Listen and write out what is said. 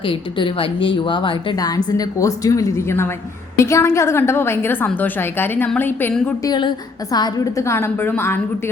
ഇട്ടിട്ടൊരു വലിയ യുവാവായിട്ട് ഡാൻസിന്റെ കോസ്റ്റ്യൂമിലിരിക്കുന്നവൻ. എനിക്കാണെങ്കിൽ അത് കണ്ടപ്പോൾ ഭയങ്കര സന്തോഷമായി. കാര്യം നമ്മൾ ഈ പെൺകുട്ടികൾ സാരി ഉടുത്ത് കാണുമ്പോഴും ആൺകുട്ടികൾ.